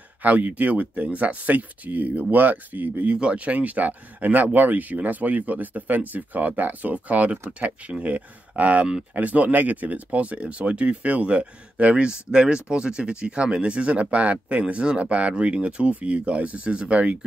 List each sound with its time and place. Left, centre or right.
0.2 s speech: right
3.2 s speech: right